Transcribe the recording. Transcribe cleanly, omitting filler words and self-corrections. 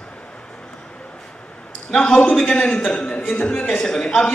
Now how to become an entrepreneur? Entrepreneur कैसे बने? अब।